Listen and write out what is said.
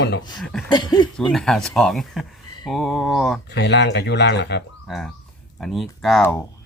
นดอก 052โอ้ ให้ล่างกับอยู่ล่างล่ะครับ อันนี้9